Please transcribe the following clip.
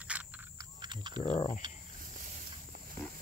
Good girl.